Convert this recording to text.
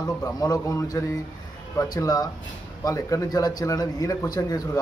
వాళ్ళు బ్రహ్మలోకం నుంచి వచ్చిందా, వాళ్ళు ఎక్కడి నుంచి వచ్చిందా అనేది ఈయన క్వశ్చన్ చేసుడు.